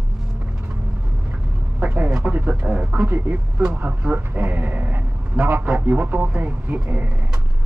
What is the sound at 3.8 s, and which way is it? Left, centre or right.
A man's voice, centre.